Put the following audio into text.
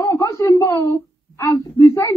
Àwọn kan ṣì ń bọ̀ o. I've been saying.